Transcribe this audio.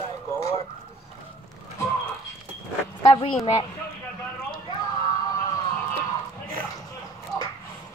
Stop reading that.